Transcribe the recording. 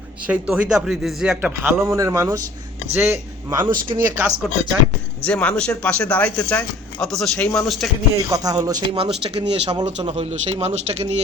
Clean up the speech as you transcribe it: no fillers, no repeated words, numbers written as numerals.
সেই তৌহিদ আফ্রিদি যে একটা ভালো মনের মানুষ, যে মানুষকে নিয়ে কাজ করতে চায়, যে মানুষের পাশে দাঁড়াইতে চায়, অথচ সেই মানুষটাকে নিয়ে এই কথা হলো, সেই মানুষটাকে নিয়ে সমালোচনা হইলো, সেই মানুষটাকে নিয়ে।